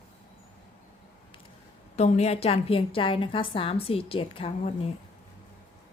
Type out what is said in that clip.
ตรงนี้อาจารย์เพียงใจนะคะ347ค่ะงวดนี้